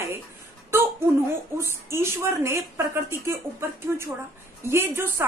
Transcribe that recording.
तो उन्होंने उस ईश्वर ने प्रकृति के ऊपर क्यों छोड़ा? ये जो।